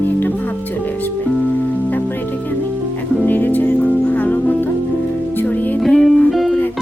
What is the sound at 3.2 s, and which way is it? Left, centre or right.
Music, left.